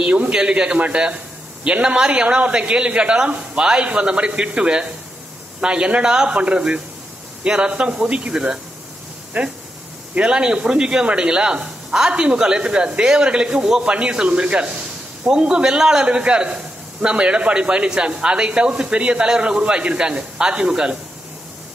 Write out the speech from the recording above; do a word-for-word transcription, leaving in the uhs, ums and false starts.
நீயும் கேள்வி கேட்க மாட்ட. என்ன மாதிரி எவனா ஒருத்தன் கேள்வி கேட்டாலும் வாய்க்கு வந்த மாதிரி திட்டுவேன். நான் என்னடா பண்றது? என் ரத்தம் கொதிக்குதுடா. இதெல்லாம் நீங்க புரிஞ்சிக்கவே மாட்டீங்களா? அதிமுக எடுத்துக்க தேவர்களுக்கு ஓ பன்னீர்செல்வம் இருக்கார், கொங்கு வெள்ளாளர் இருக்கார், நம்ம எடப்பாடி பழனிசாமி. அதை தவிர்த்து பெரிய தலைவர்களை உருவாக்கி இருக்காங்க அதிமுக.